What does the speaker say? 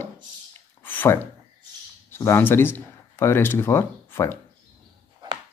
5. So the answer is 5 raised to the power 5.